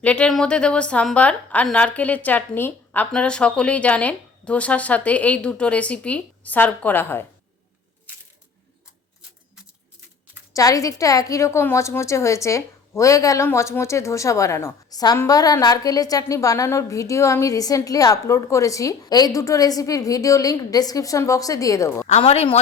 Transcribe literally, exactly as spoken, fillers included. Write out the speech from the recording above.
প্লেটের মধ্যে দেবো সাম্বার আর নারকেলের চাটনি। আপনারা সকলেই জানেন ধোসার সাথে এই দুটো রেসিপি সার্ভ করা হয়। চারিদিকটা একই রকম মচমচে হয়েছে। হয়ে গেল মচমচে ধোসা বানানো। সাম্বার আর নারকেলের চাটনি বানানোর ভিডিও আমি রিসেন্টলি আপলোড করেছি। এই দুটো রেসিপির video link description বক্সে দিয়ে দেবো। আমার এই।